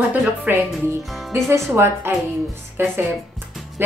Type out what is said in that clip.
Want to look friendly, this is what I use. Kasi,